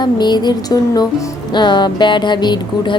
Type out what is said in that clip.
মেয়েদের জন্য bad habit, good.